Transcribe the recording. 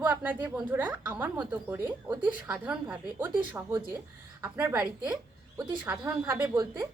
আপনাদের বন্ধুরা, আমার মতো করে অতি সাধারণভাবে, অতি সহজে আপনার বাড়িতে, অতি সাধারণভাবে বলতে।